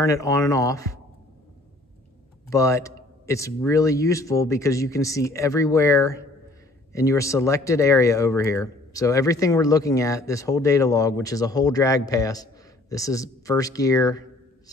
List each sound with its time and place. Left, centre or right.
0.0 s speech: centre
2.5 s speech: centre